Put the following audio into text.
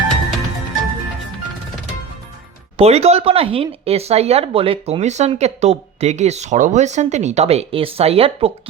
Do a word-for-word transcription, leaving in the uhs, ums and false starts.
পরিকল্পনাহীন SIR বলে কমিশনকে তোপ দেগে সরব হয়েছেন তিনি। তবে এসআইআর প্রক্রিয়া।